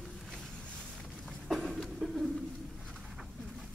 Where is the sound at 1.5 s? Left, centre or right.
Centre.